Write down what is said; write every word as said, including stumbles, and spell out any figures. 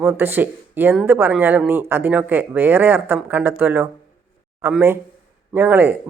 മുത്തശ്ശി, എന്ത് പറഞ്ഞാലും നീ അതിനൊക്കെ വേറെ അർത്ഥം കണ്ടെത്തുമല്ലോ. അമ്മേ, ഞങ്ങൾ.